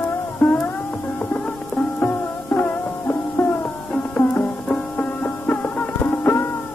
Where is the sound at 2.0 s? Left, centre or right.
Left.